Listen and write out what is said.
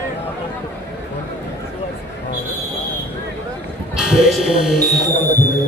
प्रेक्षकांनी.